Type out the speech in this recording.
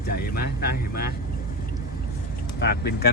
ใจมา ตาเห็นมา ฝากเป็นก